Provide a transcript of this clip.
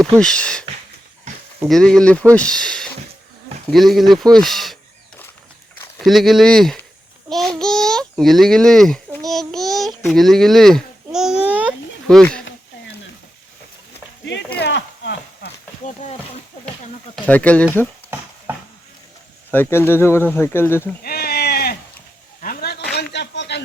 ফুস গিলি গিলি ফুস গিলি গিলি ফুস গিলি গিলি গিলি গিলি গিলি গিলি ফুস। সাইকেল যেছো, সাইকেল যেছো, কোথায় সাইকেল যেছো? আমরা কখন চাপো।